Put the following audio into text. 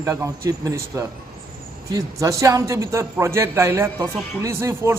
हांव chief minister की जशे आमचे भितर प्रोजेक्ट आयल्या तसो पुलिसूय फोर्स.